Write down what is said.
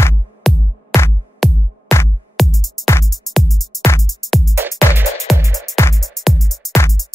(no speech)